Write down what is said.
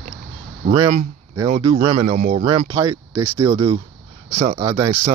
Rim, they don't do rimming no more. Rim pipe, they still do some. I think